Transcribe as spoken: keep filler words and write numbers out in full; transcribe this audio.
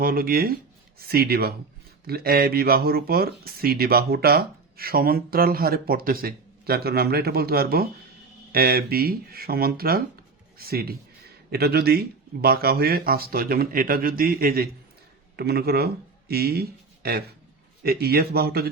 হলো গিয়ে সিডি বাহু। তাহলে এ বি বাহুর উপর সিডি বাহুটা সমান্তরাল হারে পড়তেছে, যার কারণে আমরা এটা বলতে পারবো এ বি সমান্তরাল সিডি। এটা যদি বাঁকা হয়ে আসতো, যেমন এটা যদি এই যে এটা মনে করো ই এফ, এই ই এফ বাহুটা যদি।